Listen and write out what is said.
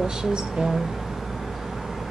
She's there.